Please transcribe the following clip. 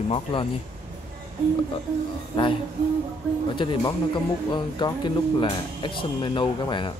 Remote lên nha. Đây, ở trên remote nó có cái nút là action menu các bạn ạ.